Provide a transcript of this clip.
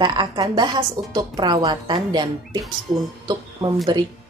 Kita akan bahas untuk perawatan dan tips untuk memberi